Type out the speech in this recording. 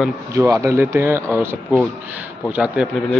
जो ऑर्डर लेते हैं और सबको पहुंचाते हैं अपने अपने।